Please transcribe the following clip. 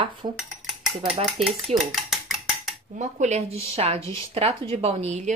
Garfo, você vai bater esse ovo. Uma colher de chá de extrato de baunilha.